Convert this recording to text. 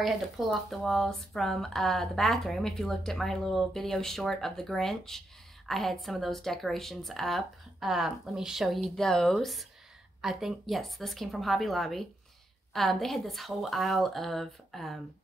I had to pull off the walls from the bathroom. If you looked at my little video short of the Grinch, I had some of those decorations up. Let me show you those. I think, yes, this came from Hobby Lobby. They had this whole aisle of